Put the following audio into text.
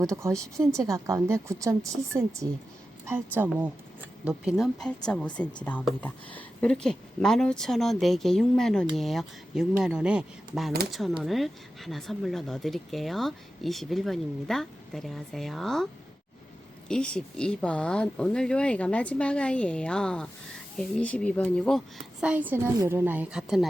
이것도 거의 10cm 가까운데 9.7cm, 8.5, 높이는 8.5cm 나옵니다. 이렇게 15,000원 4개 60,000원이에요. 60,000원에 15,000원을 하나 선물로 넣어드릴게요. 21번입니다. 기다려하세요. 22번 오늘 요 아이가 마지막 아이예요. 예, 22번이고 사이즈는 요런 아이 같은 아이.